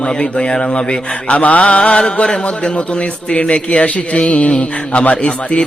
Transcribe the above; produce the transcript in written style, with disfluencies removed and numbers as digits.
নবী, দয়ার নবী, আমার ঘরের মধ্যে নতুন স্ত্রী রেখে এসেছি, আমার স্ত্রী।